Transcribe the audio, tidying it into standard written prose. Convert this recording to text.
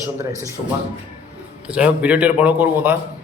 সুন্দর এসের সোফা। তো যাই হোক, ভিডিওটি আর বড় করবো না।